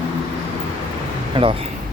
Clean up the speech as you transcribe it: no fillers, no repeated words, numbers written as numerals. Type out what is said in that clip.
കേട്ടോ.